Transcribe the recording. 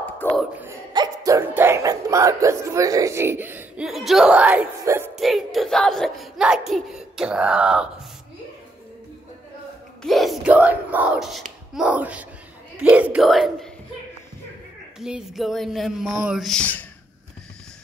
Popcorn Entertainment Marcus Versace, July 15, 2019. Please go in March. March. Please go in. Please go in March.